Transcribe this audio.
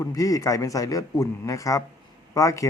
คุณพี่ไก่เป็นสายเลือดอุ่นนะครับปลาเข็ม